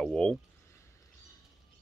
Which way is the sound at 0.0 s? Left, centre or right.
Centre.